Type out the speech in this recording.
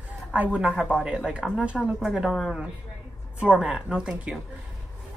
I would not have bought it. Like, I'm not trying to look like a darn floor mat. No, thank you.